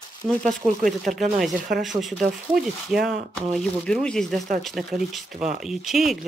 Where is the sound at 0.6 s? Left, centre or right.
Centre.